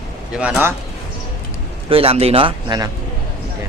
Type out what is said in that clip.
ဒီမှာနော် တွေ့လားမသိနော် ၼၼ်ႉၼႃႇ။